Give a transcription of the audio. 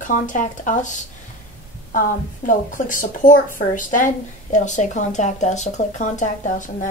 Contact Us. No, click support first, then it'll say contact us. So click contact us, and then